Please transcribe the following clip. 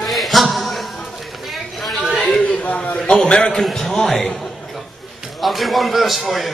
Huh? Oh, American Pie. I'll do one verse for you.